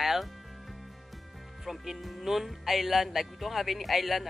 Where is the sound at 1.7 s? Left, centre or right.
Centre.